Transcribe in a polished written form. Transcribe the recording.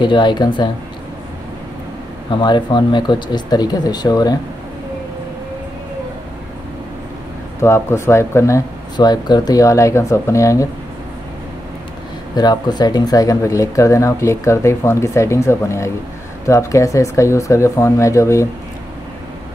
जो आइकन्स हैं हमारे फ़ोन में कुछ इस तरीके से शो हो रहे हैं। तो आपको स्वाइप करना है, स्वाइप करते ही वाला आइकन्स ओपन ही आएंगे। फिर आपको सेटिंग्स आइकन पे क्लिक कर देना और क्लिक करते ही फ़ोन की सेटिंग्स ओपन ही आएगी। तो आप कैसे इसका यूज़ करके फ़ोन में जो भी।